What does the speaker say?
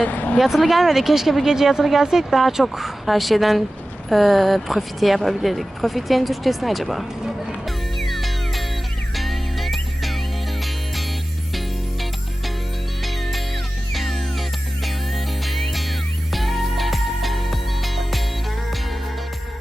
Yatılı gelmedi. Keşke bir gece yatılı gelsek daha çok her şeyden profite yapabilirdik. Profitenin Türkçesi ne acaba?